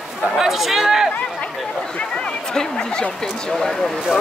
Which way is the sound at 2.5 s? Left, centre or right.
Centre.